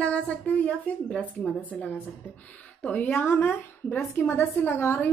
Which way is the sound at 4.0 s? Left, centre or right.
Left.